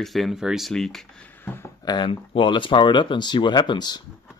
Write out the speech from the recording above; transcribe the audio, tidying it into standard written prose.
Thin, very sleek. And well, let's power it up and see what happens.